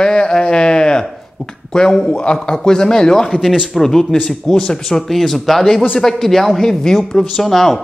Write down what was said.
Qual é a coisa melhor que tem nesse produto, nesse curso, se a pessoa tem resultado. E aí você vai criar um review profissional.